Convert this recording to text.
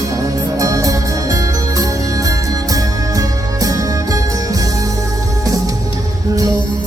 ลม